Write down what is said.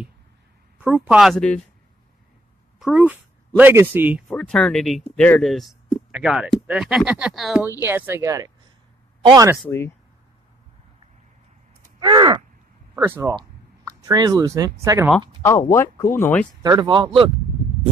Proof positive. Proof legacy for eternity. There it is. I got it. Oh, yes, I got it. Honestly. First of all, translucent. Second of all, oh, what cool noise. Third of all, look.